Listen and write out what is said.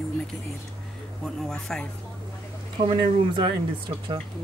You make it 8, but now 5. How many rooms are in this structure?